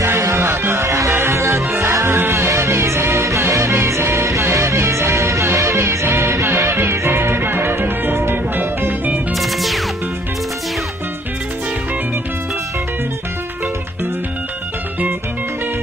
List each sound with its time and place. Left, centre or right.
0.0 s music: right
9.3 s music: centre